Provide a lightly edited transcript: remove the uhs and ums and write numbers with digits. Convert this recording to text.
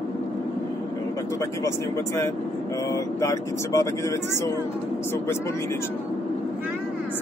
Jo, tak to taky vlastně vůbec ne. Dárky třeba, taky ty věci jsou bezpodmínečné.